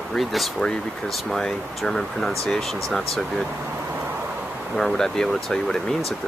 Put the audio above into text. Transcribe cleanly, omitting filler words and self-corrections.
Read this for you because my German pronunciation's not so good, nor would I be able to tell you what it means at